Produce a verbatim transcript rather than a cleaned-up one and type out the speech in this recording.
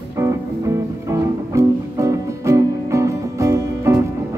(no speech)